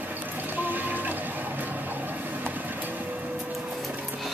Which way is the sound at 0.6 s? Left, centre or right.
Right.